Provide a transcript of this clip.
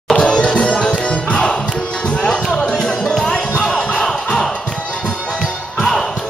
来哦，二的声音喊出来。